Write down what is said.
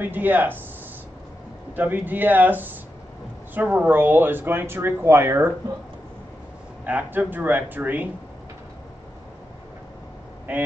WDS. WDS server role is going to require Active Directory.